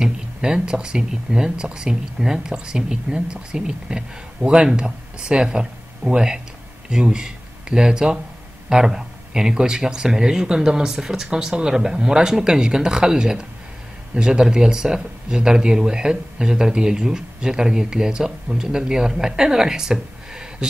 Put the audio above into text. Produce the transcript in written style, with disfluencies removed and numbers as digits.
2 تقسيم 2 تقسيم 2 تقسيم 2 تقسيم 2، وغنبدا 0 1 2 3 4، يعني كلشي كنقسم على جوج وكنبدا من صفر حتى كنوصل لربعة. مورا شنو كنجي كندخل الجذر، الجذر ديال صفر، الجذر ديال واحد، الجذر ديال جوج، الجذر ديال ثلاثة، والجذر ديال ربعة. أنا غنحسب.